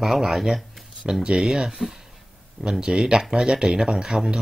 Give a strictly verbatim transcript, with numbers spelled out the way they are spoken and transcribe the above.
Báo lại nha. Mình chỉ mình chỉ đặt nó giá trị nó bằng không thôi.